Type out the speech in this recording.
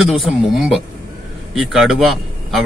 ദിവസം മുമ്പ് ഈ കടുവ.